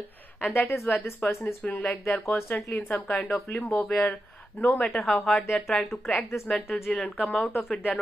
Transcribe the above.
And that is why this person is feeling like they are constantly in some kind of limbo where no matter how hard they are trying to crack this mental jail and come out of it, they are